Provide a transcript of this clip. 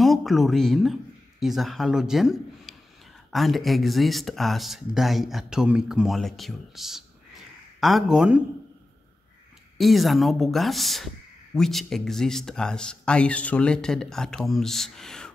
Chlorine is a halogen and exists as diatomic molecules. Argon is a noble gas which exists as isolated atoms.